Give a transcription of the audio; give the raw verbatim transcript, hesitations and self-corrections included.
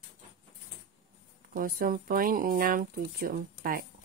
kosong perpuluhan enam tujuh empat.